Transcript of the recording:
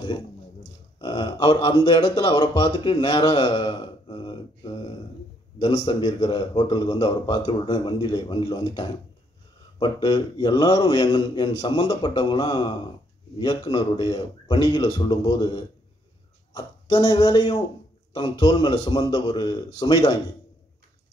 அவர் அந்த இடத்துல அவரை பார்த்துட்டு நேராக தனுஷ் தம்பி இருக்கிற ஹோட்டலுக்கு வந்து அவரை பார்த்து உடனே வண்டியில் வந்துட்டேன். பட்டு எல்லாரும் என் சம்மந்தப்பட்டவங்களாம் இயக்குனருடைய பணிகளை சொல்லும்போது அத்தனை வேலையும் தன் தோள் மேலே சுமந்த ஒரு சுமைதாங்கி.